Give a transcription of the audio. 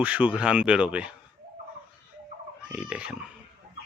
সুঘ্রাণ বেরোবে। এই দেখেন।